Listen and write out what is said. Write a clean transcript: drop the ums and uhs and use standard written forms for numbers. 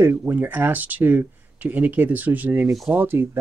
When you're asked to indicate the solution to inequality,